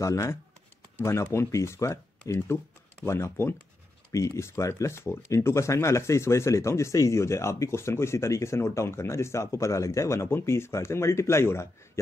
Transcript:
निकालना है 1 upon p square into 1 upon p square plus 4। Into का साइन मैं अलग से इस वजह से लेता हूँ जिससे ईजी हो जाए। आप भी क्वेश्चन को इसी तरीके से नोट डाउन करना जिससे आपको पता लग जाए 1 upon P square से मल्टीप्लाई हो रहा है।